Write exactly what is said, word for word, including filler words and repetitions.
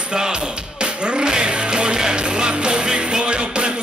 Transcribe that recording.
Stao. Redko je, lahko bi kdo jo.